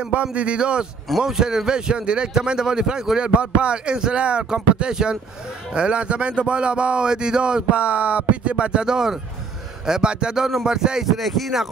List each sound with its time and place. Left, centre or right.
0.1 s a man's voice: right
11.1 s speech: centre